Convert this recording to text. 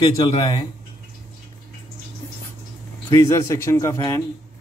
चल रहा है। फ्रीजर सेक्शन का फैन।